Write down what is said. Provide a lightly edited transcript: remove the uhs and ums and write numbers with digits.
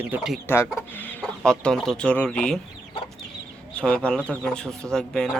কিন্তু ঠিকঠাক অত্যন্ত জরুরি। সবাই ভালো থাকবেন, সুস্থ থাকবেন।